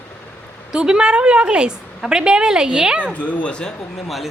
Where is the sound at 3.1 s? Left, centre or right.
Left.